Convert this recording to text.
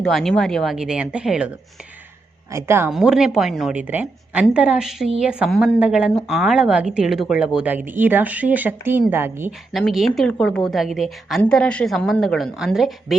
ಇದು ಅನಿವಾರ್ಯವಾಗಿದೆ ಅಂತ ಹೇಳೋದು, ಆಯಿತಾ? ಮೂರನೇ ಪಾಯಿಂಟ್ ನೋಡಿದರೆ, ಅಂತಾರಾಷ್ಟ್ರೀಯ ಸಂಬಂಧಗಳನ್ನು ಆಳವಾಗಿ ತಿಳಿದುಕೊಳ್ಳಬಹುದಾಗಿದೆ. ಈ ರಾಷ್ಟ್ರೀಯ ಶಕ್ತಿಯಿಂದಾಗಿ ನಮಗೇನು ತಿಳ್ಕೊಳ್ಬಹುದಾಗಿದೆ? ಅಂತಾರಾಷ್ಟ್ರೀಯ ಸಂಬಂಧಗಳನ್ನು, ಅಂದರೆ.